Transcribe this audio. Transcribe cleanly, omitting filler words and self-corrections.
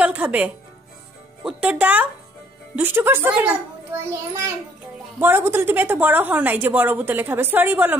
জল খাবে? উত্তর দাও। দুষ্টু করছো কেন? বড় বোতলে। তুমি এত বড় হও নাই যে বড় বোতলে খাবে। সরি বলো।